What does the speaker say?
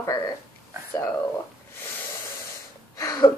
So.